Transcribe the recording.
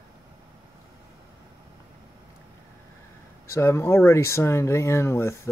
So I'm already signed in with